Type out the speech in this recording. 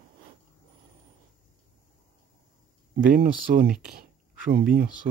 Bem no Sonic. Chumbinho Sonic.